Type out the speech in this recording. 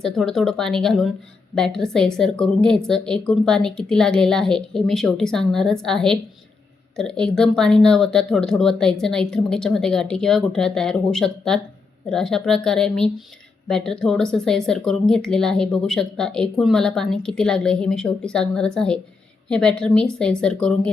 थोडं थोडं पाणी घालून बॅटर सैलसर करून घ्यायचं. एकूण पाणी किती लागलेलं आहे हे मी शेवटी सांगणारच आहे. तर एकदम पाणी न वता थोडं थोडं वतायचं, नाहीतर मग याच्यामध्ये गाठी किंवा गुठळ्या तयार होऊ शकतात. तर अशा प्रकारे मी बॅटर थोडंसं सैलसर करून घेतलेलं आहे. बघू शकता एकूण मला पाणी किती लागलं हे मी शेवटी सांगणारच आहे. हे बॅटर मी सैलसर करून घेतलं.